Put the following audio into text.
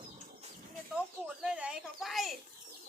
ไม่ได้โต๊ะปูดเลยไหนเข้าไป